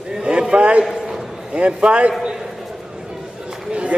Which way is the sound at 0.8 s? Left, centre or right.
Centre.